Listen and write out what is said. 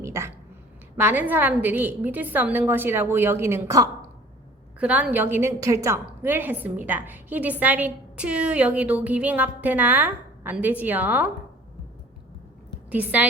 많은 사람들이 믿을 수 없는 것이라고 여기는 것. 그런 여기는 결정을 했습니다. He decided to 여기도 giving up 되나? 안 되지요. Decide.